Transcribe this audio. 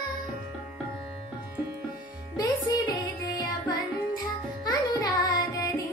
ಬೆಸಿದೆದೆಯ ಬಂಧ ಅನುರಾಗದಿಂದ.